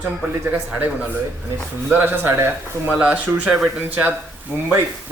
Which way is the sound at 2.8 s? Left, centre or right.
Right.